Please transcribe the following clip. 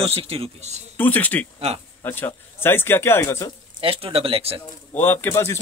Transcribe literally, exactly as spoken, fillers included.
Two sixty rupees. Two sixty. हाँ। अच्छा, size क्या क्या आएगा sir? S to double X L. वो आपके पास।